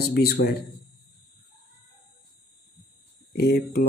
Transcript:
B square, A plus।